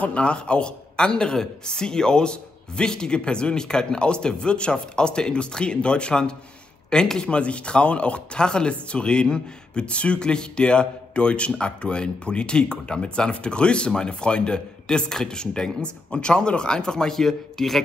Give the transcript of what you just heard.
Und nach auch andere CEOs, wichtige Persönlichkeiten aus der Wirtschaft, aus der Industrie in Deutschland, endlich mal sich trauen, auch Tacheles zu reden bezüglich der deutschen aktuellen Politik. Und damit sanfte Grüße, meine Freunde des kritischen Denkens. Und schauen wir doch einfach mal hier direkt.